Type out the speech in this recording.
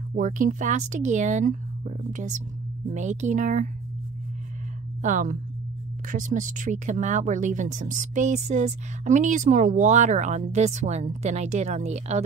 Working fast again. We're just making our Christmas tree come out. We're leaving some spaces. I'm going to use more water on this one than I did on the other.